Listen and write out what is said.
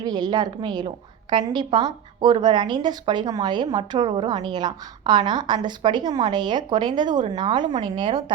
எல்லாருக்குமே எழும். கண்டிப்பாக ஒருவர் அணிந்த ஸ்படிக மாலையை மற்றொருவரும் அணியலாம். ஆனால் அந்த ஸ்படிக மாலையை குறைந்தது ஒரு 4 மணி நேரம்.